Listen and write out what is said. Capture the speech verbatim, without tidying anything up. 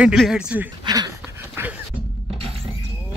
Delay ஆயிடுச்சு.